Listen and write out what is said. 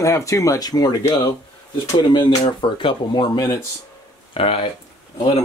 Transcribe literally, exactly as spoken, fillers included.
Don't have too much more to go. Just put them in there for a couple more minutes. All right, let them.